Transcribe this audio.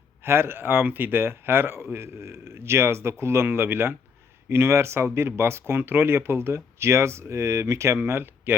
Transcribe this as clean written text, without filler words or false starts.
Her amfide, her cihazda kullanılabilen universal bir bas kontrol yapıldı. Cihaz mükemmel.